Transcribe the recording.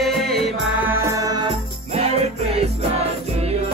Merry Christmas to you.